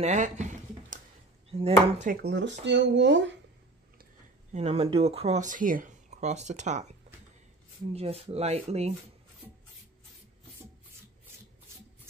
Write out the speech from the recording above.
That. And then I'm gonna take a little steel wool and I'm gonna do across here, across the top, and just lightly.